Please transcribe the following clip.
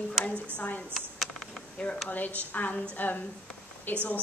Forensic science here at college, and it's also